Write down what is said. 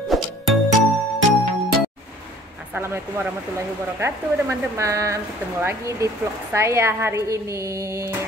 Assalamualaikum warahmatullahi wabarakatuh teman-teman. Ketemu lagi di vlog saya hari ini.